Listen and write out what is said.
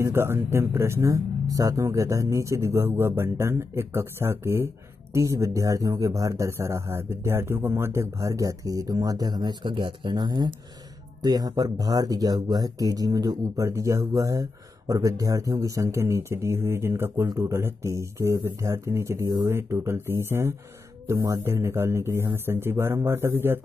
इनका अंतिम प्रश्न सातवां कहता है, नीचे दिया हुआ बंटन एक कक्षा के 30 विद्यार्थियों के भार दर्शा रहा है, विद्यार्थियों का माध्यिक भार ज्ञात कीजिए। तो माध्यिक हमें इसका ज्ञात करना है। तो यहाँ पर भार दिया हुआ है केजी में जो ऊपर दिया हुआ है, और विद्यार्थियों की संख्या नीचे दी हुई है जिनका कुल टोटल है 30। जो ये विद्यार्थी नीचे दिए हुए हैं टोटल 30 हैं। तो माध्यिक निकालने के लिए हमें संचयी बारंबारता भी ज्ञात।